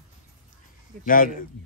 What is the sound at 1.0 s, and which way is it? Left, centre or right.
Speech, left.